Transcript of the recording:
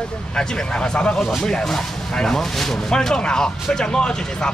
来这边来，300块大起来，来啦。我来讲啦吼，欲食五仔就是300。